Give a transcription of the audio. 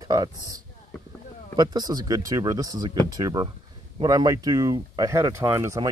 Cuts. But this is a good tuber. This is a good tuber. What I might do ahead of time is I might